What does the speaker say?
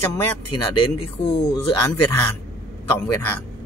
m thì là đến cái khu dự án Việt Hàn, cổng Việt Hàn.